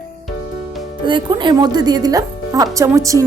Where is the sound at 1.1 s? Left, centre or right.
Centre.